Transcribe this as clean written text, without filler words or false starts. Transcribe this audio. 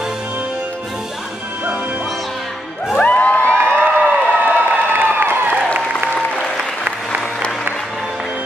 Lift up.